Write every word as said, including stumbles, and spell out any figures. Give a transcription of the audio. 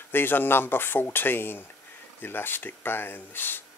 These are number fourteen elastic bands.